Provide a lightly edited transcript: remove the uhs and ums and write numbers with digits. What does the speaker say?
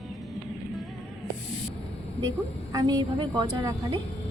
দেখুন, আমি এইভাবে গজার আকারে।